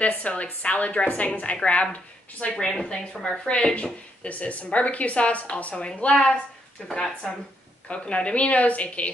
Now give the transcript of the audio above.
This, so like salad dressings, I grabbed just like random things from our fridge. This is some barbecue sauce, also in glass. We've got some coconut aminos, aka